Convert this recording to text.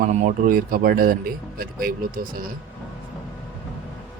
మన మోటారు ఇరకబడ్డదండి 10 పైపులతో సహా.